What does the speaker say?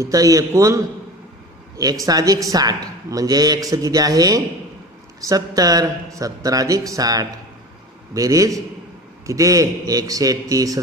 इथं एकूण एक्स अधिक 60 म्हणजे एक्स किती आहे? 70. 70 अधिक 60 बेरीज किती? 130.